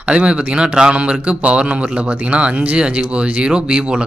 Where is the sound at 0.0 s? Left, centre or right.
Right.